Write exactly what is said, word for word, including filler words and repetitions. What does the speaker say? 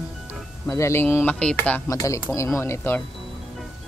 Madaling makita, madali kong i-monitor.